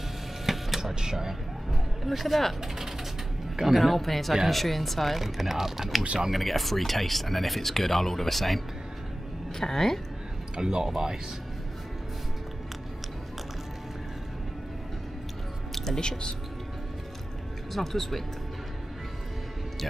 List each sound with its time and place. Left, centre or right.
0.5 s printer: centre
0.9 s speech: centre
2.0 s speech: centre
2.6 s speech: centre
3.7 s speech: centre
6.3 s speech: centre
10.5 s speech: right
15.7 s music: centre
16.0 s speech: left
17.7 s speech: centre